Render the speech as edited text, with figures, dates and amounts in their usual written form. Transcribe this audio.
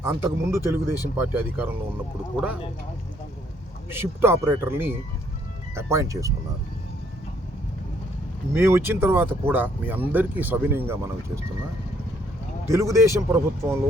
అంతకుముందు తెలుగుదేశం పార్టీ అధికారంలో ఉన్నప్పుడు కూడా షిఫ్ట్ ఆపరేటర్ని అపాయింట్ చేసుకున్నారు. మేము వచ్చిన తర్వాత కూడా మీ అందరికీ సవినయంగా మనం చేస్తున్నా, తెలుగుదేశం ప్రభుత్వంలో.